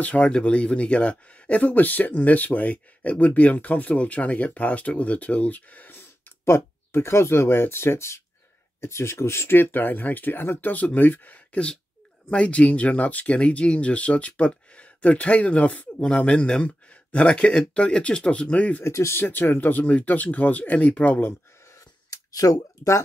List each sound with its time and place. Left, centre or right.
0.0 s speech: centre
10.7 s speech: left
18.9 s speech: left
19.2 s speech: left
21.3 s a sound: left